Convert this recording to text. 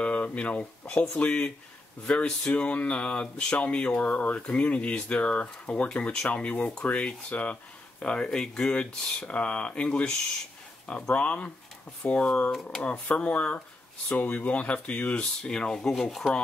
You know, hopefully very soon Xiaomi or the communities that are working with Xiaomi will create a good English ROM for firmware, so we won't have to use, you know, Google Chrome.